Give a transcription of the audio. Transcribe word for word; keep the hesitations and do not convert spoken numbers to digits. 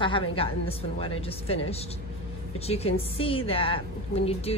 I haven't gotten this one wet, I just finished. But you can see that when you do